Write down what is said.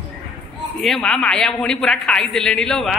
ଏ ମା, ମାୟା ଭଉଣୀ ପୁରା ଖାଇଦେଲେଣି ଲୋ ମା।